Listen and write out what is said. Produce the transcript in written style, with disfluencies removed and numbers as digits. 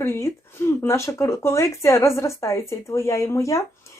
Привіт! Наша колекція розростається, і твоя, і моя.